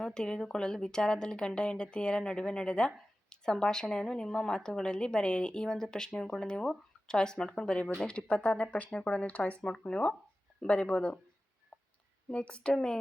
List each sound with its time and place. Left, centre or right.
0.0 s speech: centre; by 8.9 s left
8.9 s speech: centre
12.3 s speech: left